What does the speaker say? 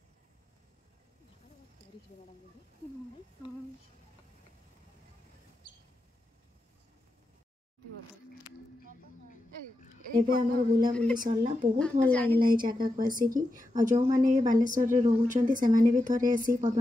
ଏବେ ଆମର ବୁଲାବୁଲି ସରିଲା। ବହୁତ ଭଲ ଲାଗିଲା ଏଇ ଜାଗାକୁ ଆସିକି। ଆଉ ଯେଉଁମାନେ ବି ବାଲେଶ୍ୱରରେ ରହୁଛନ୍ତି, ସେମାନେ ବି ଥରେ ଆସିକି ପଦ୍ମା।